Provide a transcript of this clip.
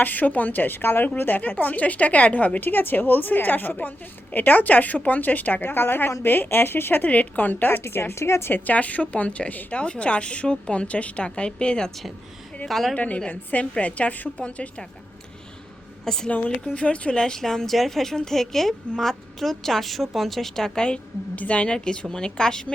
450। কালারগুলো দেখা, 50 টাকা অ্যাড হবে, ঠিক আছে? হোলসেল 450, এটাও 450 টাকা। কালার থাকবে অ্যাশের সাথে রেড কন্ট্রাস্ট, ঠিক আছে? 450, এটাও 450 টাকায় পেয়ে যাচ্ছেন। কালারটা নেবেন, সেম প্রাইস 450 টাকা। আসসালামু আলাইকুম স্যার, চলে আসলাম জার ফ্যাশন থেকে। মাত্র 450 টাকায় ডিজাইনার কিছু, মানে কাশ্মীর।